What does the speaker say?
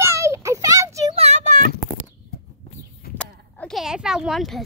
I found you, Mama! Okay, I found one person.